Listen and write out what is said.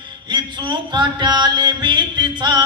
इचू काट्याले बी तिचा.